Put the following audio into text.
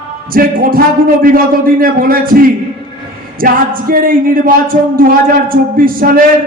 যে কথাগুলো বিগত দিনে বলেছি যে আজকের এই নির্বাচন 2024 সালের।